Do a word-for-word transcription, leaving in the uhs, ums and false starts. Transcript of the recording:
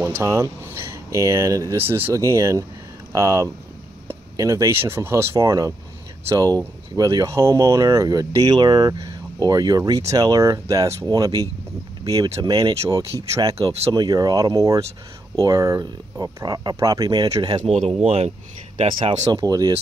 One time. And this is, again, um, innovation from Husqvarna. So whether you're a homeowner or you're a dealer or you're a retailer that's wanna be, be able to manage or keep track of some of your Automowers, or, or pro-, a property manager that has more than one, that's how simple it is.